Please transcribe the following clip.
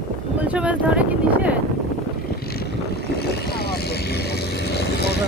গুলশা মাছ ধরে কি নিষেধ?